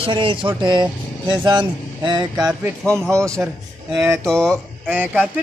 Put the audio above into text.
شرے څھوٹے فیضان کارپٹ فارم ہاؤسر، تو کارپٹ۔